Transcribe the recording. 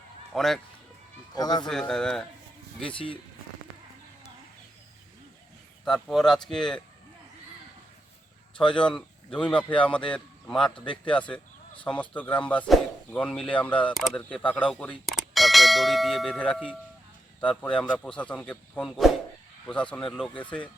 অনেক অফিসে গেছি। তারপর আজকে ছয়জন জমি মাফিয়া আমাদের মাঠ দেখতে আসে। সমস্ত গ্রামবাসী গণ মিলে আমরা তাদেরকে পাকড়াও করি, তারপরে দড়ি দিয়ে বেঁধে রাখি। তারপরে আমরা প্রশাসনকে ফোন করি, প্রশাসনের লোক এসে।